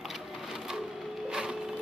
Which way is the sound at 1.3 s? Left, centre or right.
Centre.